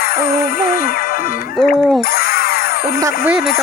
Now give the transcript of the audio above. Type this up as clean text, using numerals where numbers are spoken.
โอ้ไม่ โอ้ นักเวทในต